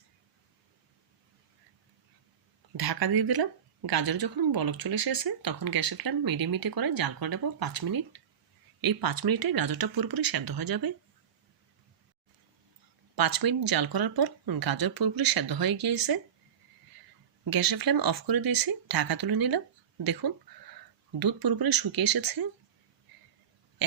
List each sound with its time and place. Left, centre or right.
2.7 s speech: right
13.1 s speech: right
17.5 s speech: right
21.2 s speech: right